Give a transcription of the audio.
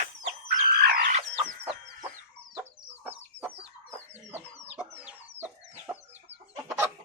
(no speech)